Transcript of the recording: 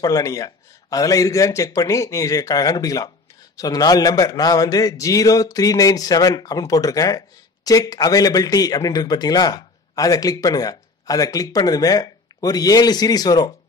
பண்ணலாம். நீங்கள் அதெல்லாம் இருக்குதான்னு செக் பண்ணி நீங்கள் கண்டுபிடிக்கலாம். ஸோ அந்த 4 நம்பர் நான் வந்து 0397 அப்படின்னு போட்டிருக்கேன். செக் அவைலபிலிட்டி அப்படின்னு இருக்கு பார்த்தீங்களா, அதை கிளிக் பண்ணுங்கள். அதை கிளிக் பண்ணதுமே ஒரு 7 சீரீஸ் வரும்.